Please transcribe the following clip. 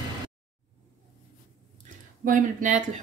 المهم البنات.